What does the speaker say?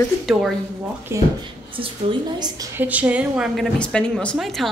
There's the door, you walk in. It's this really nice kitchen where I'm gonna be spending most of my time.